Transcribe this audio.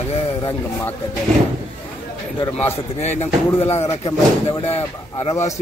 இறங்கும் மார்க்கெட்டில் இந்த ஒரு மாதத்துக்கு இன்னும் கூடுதலாக இறக்கம். இதை விட அரைவாசி.